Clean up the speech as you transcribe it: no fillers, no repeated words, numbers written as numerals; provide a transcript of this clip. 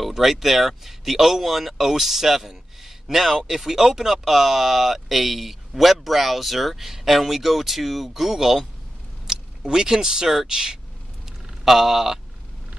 Right there, the 0107. Now, if we open up a web browser and we go to Google, we can search.